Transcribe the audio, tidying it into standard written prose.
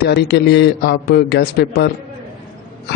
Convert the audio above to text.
तैयारी के लिए आप गैस पेपर।